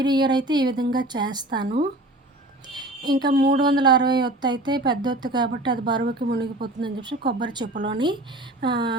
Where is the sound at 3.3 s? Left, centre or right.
Right.